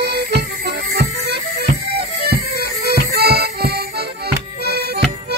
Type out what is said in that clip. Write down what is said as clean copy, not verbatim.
(no speech)